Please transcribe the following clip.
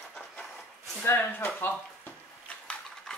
You got it into a car.